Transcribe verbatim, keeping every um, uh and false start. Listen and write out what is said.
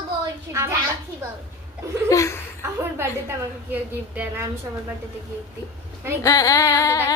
আমার বার্থডেতে আমাকে কেউ গিফট দেয় না, আমি সবার বার্থডেতে গিফট দিই। মানে।